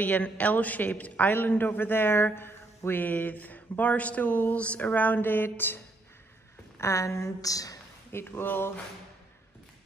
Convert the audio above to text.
An L-shaped island over there with bar stools around it, and it will